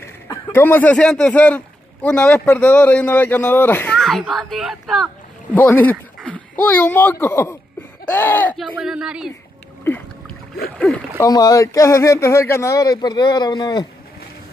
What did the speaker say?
¿Cómo se siente ser una vez perdedora y una vez ganadora? ¡Ay, bonito! Bonito. ¡Uy, un moco! ¡Eh! ¡Qué buena nariz! Vamos a ver, ¿qué se siente ser ganadora y perdedora una vez?